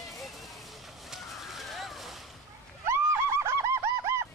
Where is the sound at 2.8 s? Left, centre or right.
Right.